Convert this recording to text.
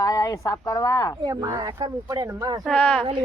આયા એ સાફ કરવા. એ માં કરવું પડે ને માં. હા.